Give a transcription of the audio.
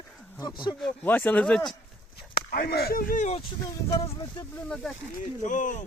Вася лежить. Ще вже його сюди, він зараз летить, блін, на 10 кіло.